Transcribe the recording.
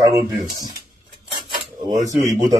Caro beans. Well, see oyibo.